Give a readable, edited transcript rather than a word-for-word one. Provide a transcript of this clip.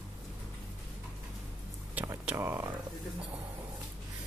Cocol.